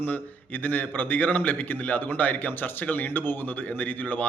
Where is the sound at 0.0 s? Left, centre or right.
Left.